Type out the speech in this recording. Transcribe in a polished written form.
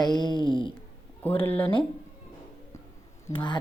ఈ కూరల్లోనే.